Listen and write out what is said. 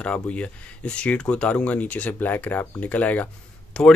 ख़राब हुई है। इस शीट को उतारूंगा, नीचे से ब्लैक रैप निकल आएगा। थोड़ी।